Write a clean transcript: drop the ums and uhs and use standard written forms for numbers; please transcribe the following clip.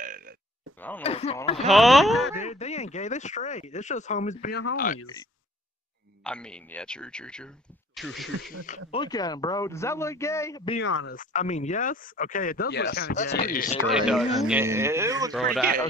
I don't know what's going on. Huh? Dude, they ain't gay. They straight. It's just homies being homies. I mean, yeah, true. True. Look at him, bro. Does that look gay? Be honest. I mean, yes. Okay, it does look kind of gay. It does. It looks pretty gay.